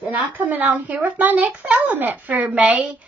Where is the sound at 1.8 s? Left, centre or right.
Right.